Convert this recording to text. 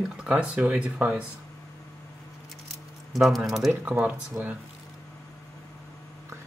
От Casio Edifice. Данная модель кварцевая.